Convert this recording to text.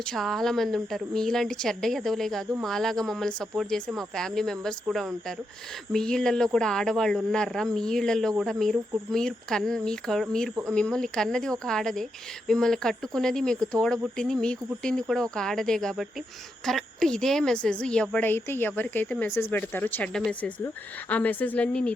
చాలామంది ఉంటారు. మీలాంటి చెడ్డ ఎదవలే కాదు, మాలాగా మమ్మల్ని సపోర్ట్ చేసే మా ఫ్యామిలీ మెంబర్స్ కూడా ఉంటారు. మీ ఇళ్ళల్లో కూడా ఆడవాళ్ళు ఉన్నారా? మీ ఇళ్ళల్లో కూడా మీరు మీరు మిమ్మల్ని కన్నది ఒక ఆడదే, మిమ్మల్ని కట్టుకున్నది, మీకు తోడబుట్టింది, మీకు పుట్టింది కూడా ఒక ఆడదే. కాబట్టి కరెక్ట్ ఇదే మెసేజ్ ఎవడైతే ఎవరికైతే మెసేజ్ పెడతారో చెడ్డ మెసేజ్లు, ఆ మెసేజ్లన్నీ నీ